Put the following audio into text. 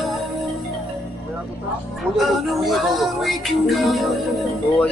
I know where we can go.